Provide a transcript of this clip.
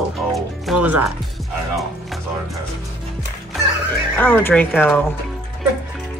Oh. What was that? I don't know. I saw her cut. Oh, Draco.